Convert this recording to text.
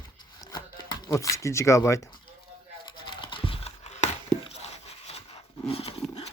32 GB.